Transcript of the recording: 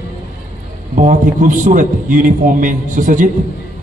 बहुत ही खूबसूरत यूनिफॉर्म में सुसज्जित।